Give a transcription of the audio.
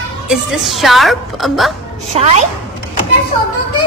Is this sharp, Abba? Sharp?